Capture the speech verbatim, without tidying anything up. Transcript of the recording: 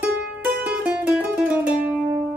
(no speech)